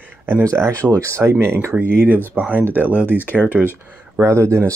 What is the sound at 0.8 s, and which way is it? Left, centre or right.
Speech, right.